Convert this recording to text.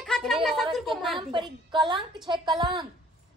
खातिर अपने ससुर को मार दिया। पर कलंक छै, कलंक।